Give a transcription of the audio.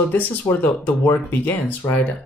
So this is where the work begins, right?